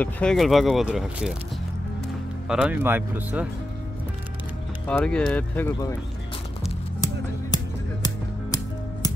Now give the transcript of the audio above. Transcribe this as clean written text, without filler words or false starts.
팩을 박아보도록 할게요. 바람이 많이 불었어. 빠르게 팩을 박아요.